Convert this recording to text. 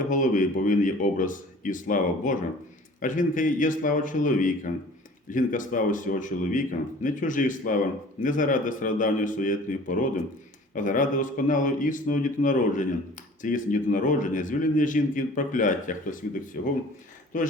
Голови, бо він є образ і слава Божа, а жінка є слава чоловіка. Жінка слава всього чоловіка, не чужих слава, не заради стародавньої суєтної породи, а заради досконалого істинного дітонародження. Це істинне дітонародження, звільнення жінки від прокляття. Хто свідок цього, той.